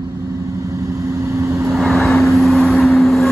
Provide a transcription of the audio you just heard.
(no speech)